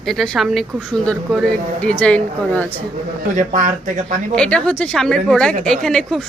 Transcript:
এটা সামনে খুব সুন্দর করে ডিজাইন করা আছে। যে পাহাড় থেকে পানি। এটা হচ্ছে সামনের প্রোডাক্ট। এখানে খুব।